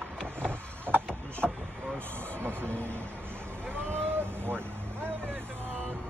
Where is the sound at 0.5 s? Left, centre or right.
Right.